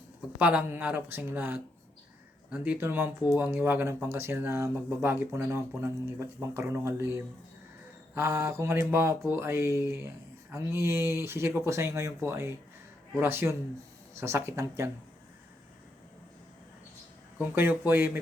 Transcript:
Pagpalang araw po sa inyo lahat. Nandito naman po ang Hiwaga ng Pangasinan na magbabahagi po na naman po ng iba't ibang karunungan lihim. Kung halimbawa po ay ang i-share ko po sa inyo ngayon po ay orasyon sa sakit ng tiyan. Kung kayo po ay may